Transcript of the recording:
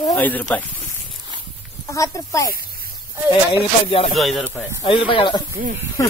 5 ರೂಪಾಯಿ. 10 ರೂಪಾಯಿ. 5 ರೂಪಾಯಿ. ಇದು 5 ರೂಪಾಯಿ. 5 ರೂಪಾಯಿ.